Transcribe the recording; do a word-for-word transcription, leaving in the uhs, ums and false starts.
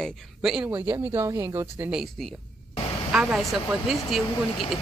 But anyway, let me go ahead and go to the next deal. All right, so for this deal, we're gonna get the